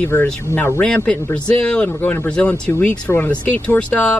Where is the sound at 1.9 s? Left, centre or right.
Left.